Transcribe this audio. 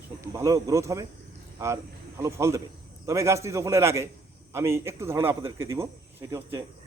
ভালো গ্রোথ হবে আর ভালো ফল দেবে। তবে গাছটি রোপণের আগে আমি একটু ধারণা আপনাদেরকে দিব, সেটি হচ্ছে।